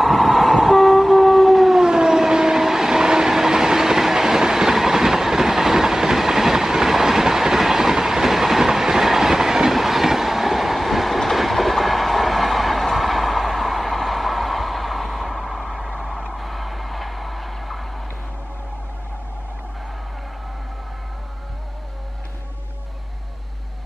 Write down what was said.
(no speech)